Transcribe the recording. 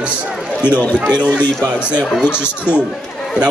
You know, but they don't lead by example, which is cool. But I